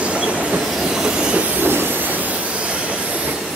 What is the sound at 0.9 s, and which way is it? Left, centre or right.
Train, centre.